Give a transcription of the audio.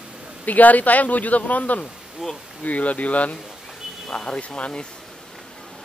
3 hari tayang 2 juta penonton. Wow. Gila Dilan. Laris manis.